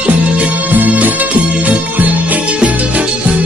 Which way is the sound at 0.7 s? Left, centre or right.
Right.